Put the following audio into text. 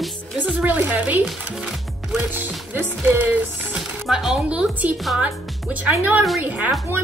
This is really heavy, which this is my own little teapot, which I know I already have one.